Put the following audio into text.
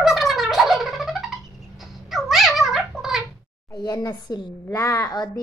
Ayan na sila. O, di.